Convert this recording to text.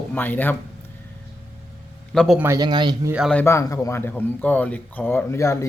ใหม่นะครับ ระบบใหม่ยังไงมีอะไรบ้างครับผมเดี๋ยวผมก็ขออนุญาต